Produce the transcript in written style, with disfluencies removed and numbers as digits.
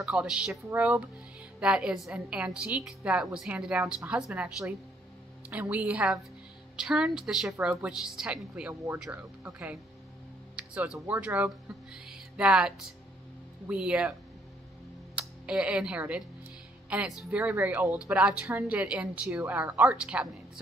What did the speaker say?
Called a chifforobe. That is an antique that was handed down to my husband, actually. And we have turned the chifforobe, which is technically a wardrobe, okay? So it's a wardrobe that we inherited, and it's very, very old, but I've turned it into our art cabinet.